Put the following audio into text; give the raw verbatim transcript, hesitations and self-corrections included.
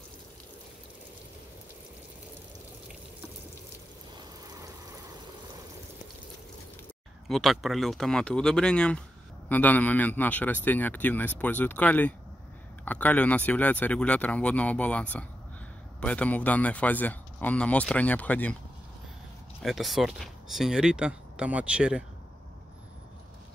Вот так пролил томаты удобрением. На данный момент наши растения активно используют калий, а калий у нас является регулятором водного баланса. Поэтому в данной фазе он нам остро необходим. Это сорт Сеньорита, томат черри.